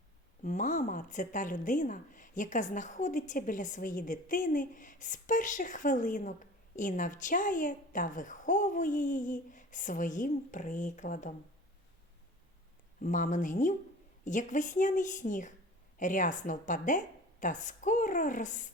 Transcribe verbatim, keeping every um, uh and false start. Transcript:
Мама — це та людина, яка знаходиться біля своєї дитини з перших хвилинок і навчає та виховує її своїм прикладом. Мамин гнів, як весняний сніг, рясно впаде та скоро розтане.